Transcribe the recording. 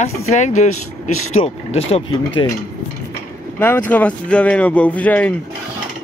Achtertrek, dus stop. Daar stop je meteen. Maar we gaan wachten tot we weer naar boven zijn.